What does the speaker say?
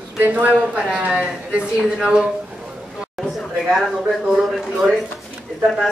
De nuevo, para decir de nuevo. Vamos a entregar a nombre de todos los regidores esta taza.